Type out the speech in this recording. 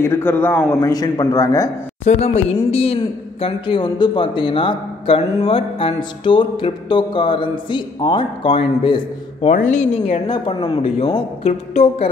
இருக்கிறதா அவங்க மென்ஷன் பண்ணுறாங்க. ஸோ நம்ம இந்தியன் கண்ட்ரி வந்து பார்த்தீங்கன்னா convert and store crypto currency on Coinbase only. நீங்கள் என்ன பண்ண முடியும், கிரிப்டோ